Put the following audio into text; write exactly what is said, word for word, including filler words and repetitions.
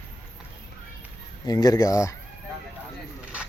எங்கே இருக்கா?